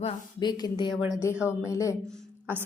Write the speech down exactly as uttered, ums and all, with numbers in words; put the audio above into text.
ಬೇಕೆಂದೇ ಅವಳ ದೇಹದ ಮೇಲೆ.